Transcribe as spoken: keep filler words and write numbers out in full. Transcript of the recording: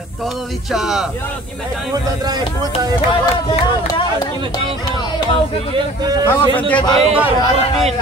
Todo dicha. Aquí me están Excusa trae excusa. Aquí me están Estamos ofendiendo.